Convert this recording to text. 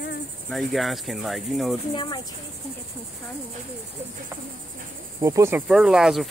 Now you guys can, like, you know. Now my trees can get some sun and maybe the kids will come out here. We'll put some fertilizer.